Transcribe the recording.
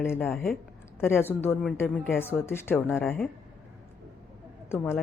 आहे. तरी अजून 2 मिनटं मी गॅसवरतीच ठेवणार आहे. तुम्हाला.